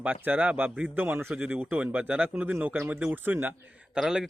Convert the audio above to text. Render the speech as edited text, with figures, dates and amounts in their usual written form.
বাচ্চারা বা বৃদ্ধ মানুষও যদি উঠইন বা যারা কোনোদিন নৌকার মধ্যে উঠছইন না, তারার লাগি।